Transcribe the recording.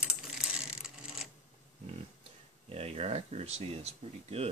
Yeah, your accuracy is pretty good.